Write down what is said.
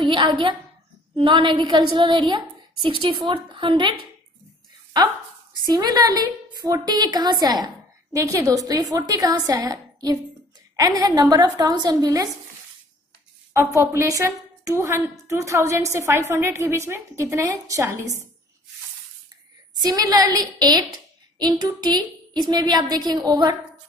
ये आ गया non agricultural area 6400। अब सिमिलरली 40 ये कहां से आया? देखिए दोस्तों, ये 40 कहां से आया? ये एन है number of towns and village of population 2000 से 500 के बीच में, तो कितने हैं? 40। Similarly 8 into T, इसमें भी आप देखेंगे ओवर।